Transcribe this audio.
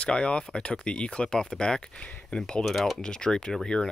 Guy off, I took the E-clip off the back and then pulled it out and just draped it over here, and